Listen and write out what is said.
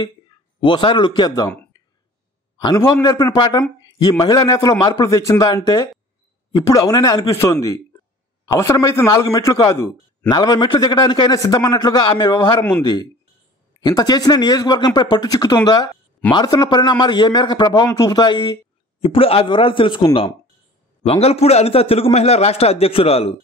ఓసారి లుక్కేద్దాం. అనుభవం నేర్పిన పాఠం ఈ మహిళా నేతలో మార్పులు తెచ్చిందా అంటే ఇప్పుడు అవుననే అనిపిస్తోంది. అవసరమైతే 4 మెట్లు కాదు, 40 మెట్లు దిగడానికైనా సిద్ధమన్నట్లుగా ఆమె వ్యవహారం ఉంది. ఇంత చేసిన నియోజకవర్గంపై పట్టు చిక్కుతుందా? మారుతున్న పరిణామాలు ఏ మేరకు ప్రభావం చూపుతాయి? ఇప్పుడు ఆ వివరాలు తెలుసుకుందాం. వంగలపూడి అనిత తెలుగు మహిళా రాష్ట్ర అధ్యక్షురాలు.